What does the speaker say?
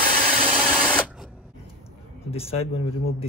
On this side, when we remove this